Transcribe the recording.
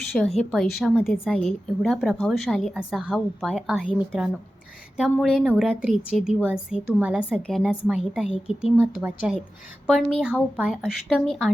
हे पैशामध्ये जाईल एवढा प्रभावशाली असा हा उपाय आहे मित्रांनो. त्यामुळे नवरात्रीचे दिवस हे तुम्हाला सगळ्यांनाच माहीत आहे किती महत्त्वाचे आहेत. पण मी हा उपाय अष्टमी आणि